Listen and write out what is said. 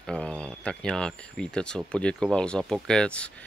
Tak nějak, víte co, poděkoval za pokec.